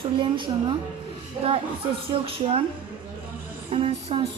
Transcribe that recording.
Sansürlemiş onu. Daha ses yok şu an. Hemen sansür.